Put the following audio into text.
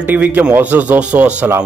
TV के मुअज़्ज़िज़ दोस्तों, अस्सलाम।